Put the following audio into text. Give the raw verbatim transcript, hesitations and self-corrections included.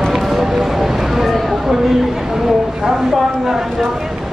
ここにあの看板があります。